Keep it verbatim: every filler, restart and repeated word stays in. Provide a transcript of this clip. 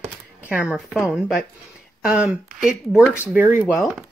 camera phone, but um, it works very well.